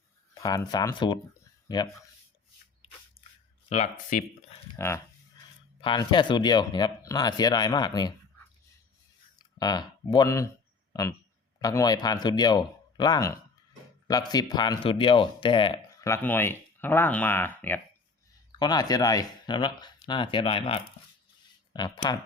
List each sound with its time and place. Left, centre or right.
0.3 s speech: centre
3.2 s a sound: left
3.7 s speech: left
5.8 s speech: centre
9.6 s speech: centre